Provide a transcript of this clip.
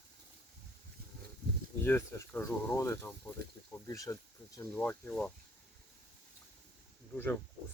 Є, я ж кажу, грони там по такі побільше, ніж 2 кіла. Дуже вкусно.